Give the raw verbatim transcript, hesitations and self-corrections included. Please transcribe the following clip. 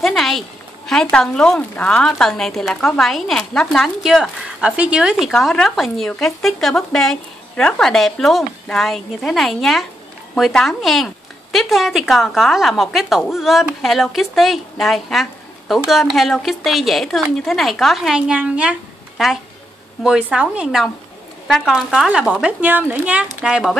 Thế này, hai tầng luôn. Đó, tầng này thì là có váy nè, lấp lánh chưa? Ở phía dưới thì có rất là nhiều cái sticker búp bê rất là đẹp luôn. Đây, như thế này nha, mười tám ngàn. Tiếp theo thì còn có là một cái tủ gom Hello Kitty. Đây ha, tủ gom Hello Kitty dễ thương như thế này, có hai ngăn nha. Đây, mười sáu ngàn đồng. Và còn có là bộ bếp nhôm nữa nha. Đây, bộ bếp.